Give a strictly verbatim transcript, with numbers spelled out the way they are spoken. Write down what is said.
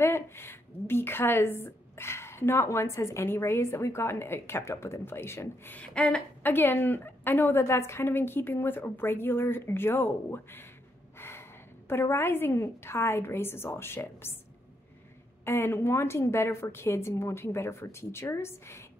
It because not once has any raise that we've gotten kept up with inflation. And again, I know that that's kind of in keeping with regular Joe, but a rising tide raises all ships. And wanting better for kids and wanting better for teachers.